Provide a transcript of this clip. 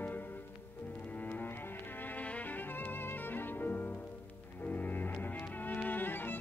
(no speech)